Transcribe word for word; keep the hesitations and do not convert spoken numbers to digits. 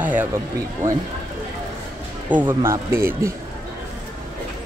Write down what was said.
I have a big one over my bed.